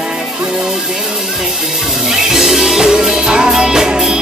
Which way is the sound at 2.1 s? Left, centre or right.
Centre.